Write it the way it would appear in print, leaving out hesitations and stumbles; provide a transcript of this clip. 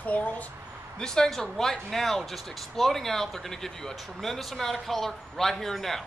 Corals. These things are right now just exploding out. They're going to give you a tremendous amount of color right here and now.